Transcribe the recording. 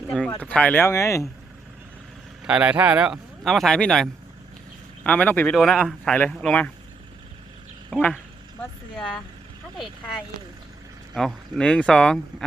ถ่ายแล้วไง ถ่ายหลายท่าแล้ว เอามาถ่ายพี่หน่อย เอาไม่ต้องปิดวิดีโอนะเอาถ่ายเลย ลงมา ลงมา บ่เสือถ้าไทย เอาหนึ่งสอง